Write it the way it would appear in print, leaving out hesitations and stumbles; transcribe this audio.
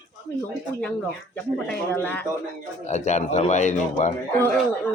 ไม่หลวงปู่หยังดอกจำบ่ได้แล้วล่ะ อาจารย์สวัยนี่บ่ เออเออเอ